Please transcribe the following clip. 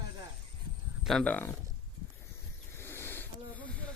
అట్లా అంటావా?